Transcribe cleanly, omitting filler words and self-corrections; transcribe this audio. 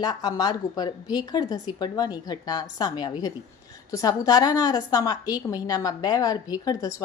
આ માર્ગ ઉપર ભેખડ ધસી પડવાની ઘટના સામે આવી હતી. તો સાપુતારાના આ રસ્તામાં એક મહિનામાં બે વાર ભેખડ ધસવા.